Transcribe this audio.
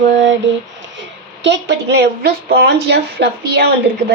Birthday. Cake பார்த்தீங்களா எவ்வளோ ஸ்பாஞ்சியாக ஃப்ளஃபியாக வந்திருக்கு.